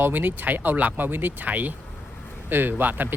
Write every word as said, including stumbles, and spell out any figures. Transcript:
วินิจฉัยเอาหลักมาวินิจฉัย เออว่าท่าน